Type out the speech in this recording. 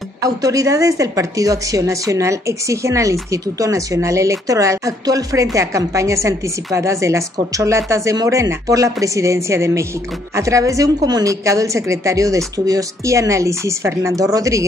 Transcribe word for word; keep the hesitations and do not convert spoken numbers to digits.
Autoridades del Partido Acción Nacional exigen al Instituto Nacional Electoral actuar frente a campañas anticipadas de las corcholatas de Morena por la Presidencia de México. A través de un comunicado, el secretario de Estudios y Análisis, Fernando Rodríguez,